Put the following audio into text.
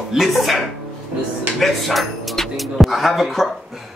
Listen. Listen. Listen. I have a crush.